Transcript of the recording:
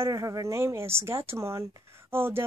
Her name is Gatomon, although